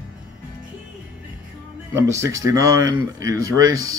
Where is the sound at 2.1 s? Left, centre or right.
Centre.